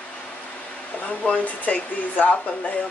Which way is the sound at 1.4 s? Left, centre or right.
Left.